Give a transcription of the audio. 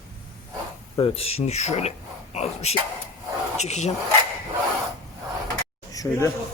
Evet, şimdi şöyle az bir şey çekeceğim. Şöyle.